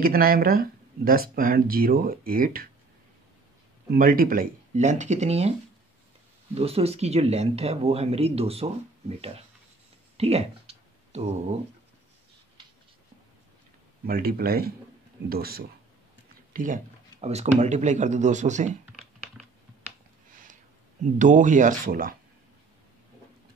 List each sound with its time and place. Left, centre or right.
0.0 s speech: right
3.9 s speech: right
6.5 s speech: centre
10.1 s clicking: centre
14.0 s speech: right
18.9 s typing: centre
21.0 s speech: right